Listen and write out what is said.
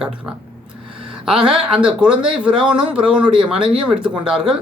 காட்டுகிறான். ஆக அந்த குழந்தை ஃபிரௌனும் ஃபிரௌனுடைய மனைவியும் எடுத்துக்கொண்டார்கள்.